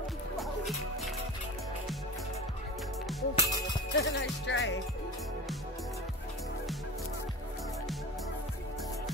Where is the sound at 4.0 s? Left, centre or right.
Left.